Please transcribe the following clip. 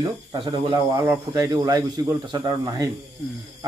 তাৰপিছত বোলে ৱালৰ ফুটাই দি ওলাই গুচি গ'ল, তাৰপিছত আৰু নাহিল।